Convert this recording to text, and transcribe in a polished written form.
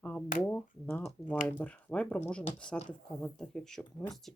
Або на Viber. Viber можу написати в коментах, якщо когось цікавить.